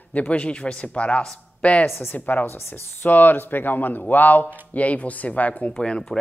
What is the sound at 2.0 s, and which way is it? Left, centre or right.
Speech, left.